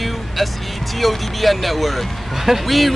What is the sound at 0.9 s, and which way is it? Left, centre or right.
Speech, centre.